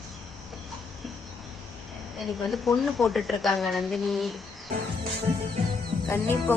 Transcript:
இன்னைக்கு வந்து பொண்ணு போட்டுட்டு இருக்காங்க நந்தினி. கன்னி.